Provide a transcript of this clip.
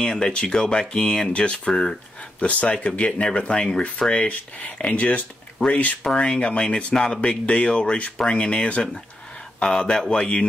That you go back in just for the sake of getting everything refreshed and just respring. I mean, it's not a big deal. Respringing isn't. That way you